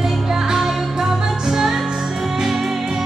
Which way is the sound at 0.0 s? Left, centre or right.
Centre.